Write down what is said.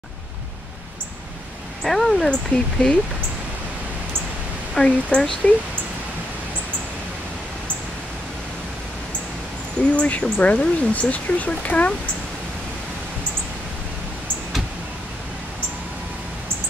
Hello, little Peep Peep. Are you thirsty? Do you wish your brothers and sisters would come?